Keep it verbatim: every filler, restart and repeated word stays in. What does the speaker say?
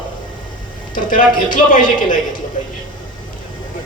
तर त्याला घेतलं पाहिजे की नाही घेतलं पाहिजे?